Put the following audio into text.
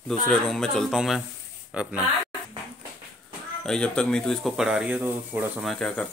दूसरे रूम में चलता हूँ मैं अपना। अभी जब तक मीतू इसको पढ़ा रही है तो थोड़ा सा मैं क्या करता।